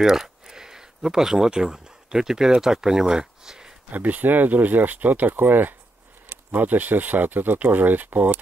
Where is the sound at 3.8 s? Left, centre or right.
Right.